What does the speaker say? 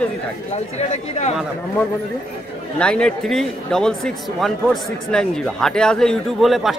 থাকে। নম্বর বলে দিন। 9836614690। হাটে আসলে ইউটিউব হলে 5।